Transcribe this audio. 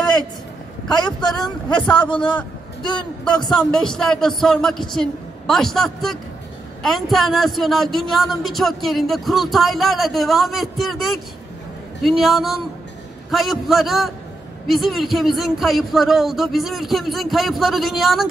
Evet, kayıpların hesabını dün 95'lerde sormak için başlattık. Enternasyonel dünyanın birçok yerinde kurultaylarla devam ettirdik. Dünyanın kayıpları bizim ülkemizin kayıpları oldu. Bizim ülkemizin kayıpları dünyanın